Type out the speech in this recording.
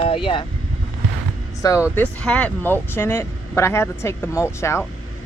Yeah. So this had mulch in it, but I had to take the mulch out.